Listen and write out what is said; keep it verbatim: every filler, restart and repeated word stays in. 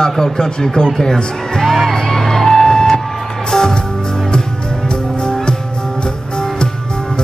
Called Country and Cold Cans.